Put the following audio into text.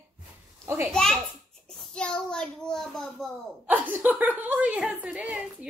Okay. That's so adorable. Adorable, yes it is.